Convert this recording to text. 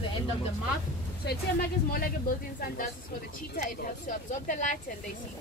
The end of the mouth. So a tear mark is more like a built-in sunglasses for the cheetah. It helps to absorb the light and they see.